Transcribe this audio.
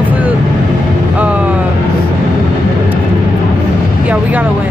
Hopefully, yeah, we gotta win.